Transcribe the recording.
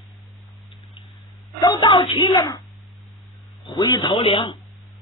都到齐了吗？回头梁。